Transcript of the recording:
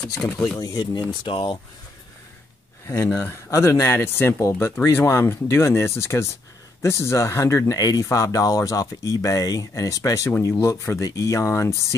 It's completely hidden install. And other than that, it's simple. But the reason why I'm doing this is because this is $185 off of eBay, and especially when you look for the Eonon